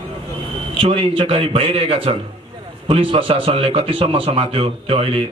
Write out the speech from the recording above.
चोरी चकारी भइरहेका छन्। पुलिस प्रशासनले कतिसम्म समात्यो त्यो अहिले।